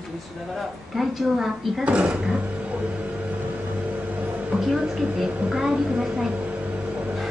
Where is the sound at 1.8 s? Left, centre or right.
Right.